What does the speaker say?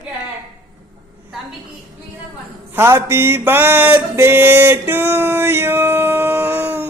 Happy birthday to you.